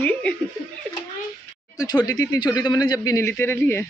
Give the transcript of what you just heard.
तू छोटी थी, इतनी छोटी तो मैंने जब भी नहीं ली तेरे लिए।